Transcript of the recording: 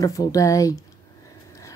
Wonderful day.